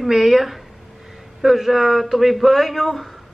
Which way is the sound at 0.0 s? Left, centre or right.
Centre.